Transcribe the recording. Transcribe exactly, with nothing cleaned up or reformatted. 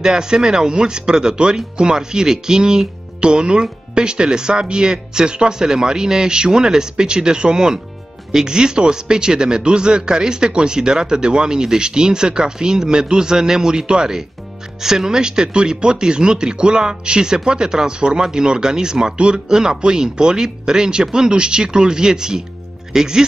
De asemenea, au mulți prădători, cum ar fi rechinii, tonul, peștele sabie, țestoasele marine și unele specii de somon. Există o specie de meduză care este considerată de oamenii de știință ca fiind meduză nemuritoare. Se numește Turripotis nutricula și se poate transforma din organism matur înapoi în polip, reîncepându-și ciclul vieții. Există